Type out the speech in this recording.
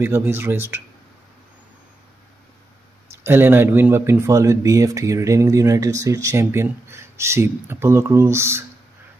Pick up his rest. LA Knight win by pinfall with BFT, retaining the United States Championship. Apollo Crews.